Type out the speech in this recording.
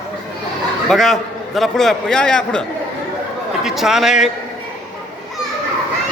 बघा जरा पुढं या, या पुढं. किती छान आहे.